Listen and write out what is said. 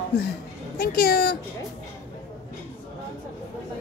Thank you.